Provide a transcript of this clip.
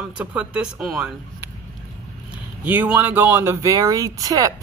To put this on, you want to go on the very tip.